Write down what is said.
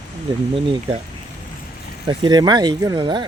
เล่นมื้อนี้ก็สิได้มาอีกอยู่นั่นล่ะ